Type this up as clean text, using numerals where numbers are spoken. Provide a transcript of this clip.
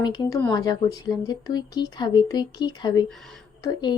আমি কিন্তু মজা করছিলাম যে তুই কী খাবি, তুই কী খাবি। তো এই।